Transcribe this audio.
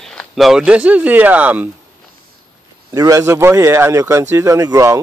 Now this is the reservoir here, and you can see it on the ground.